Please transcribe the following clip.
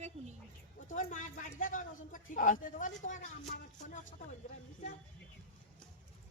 ও তোমার মা বাড়ি দেখো ওজন করে ঠিক করে দেবো, তোমার আম্মা ফোনে ওর সাথে বলতে পারবি।